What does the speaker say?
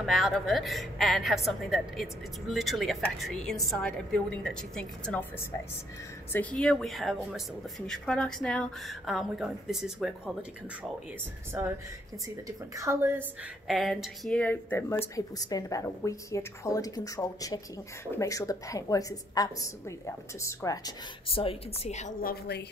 Out of it and have something that it's literally a factory inside a building that you think it's an office space. So here we have almost all the finished products now. This is where quality control is. So you can see the different colors, and here that most people spend about a week here to quality control checking to make sure the paintworks is absolutely up to scratch. So you can see how lovely.